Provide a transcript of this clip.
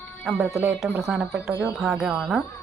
അമ്പലത്തിലെ ഏറ്റവും പ്രധാനപ്പെട്ട ഒരു ഭാഗമാണ്.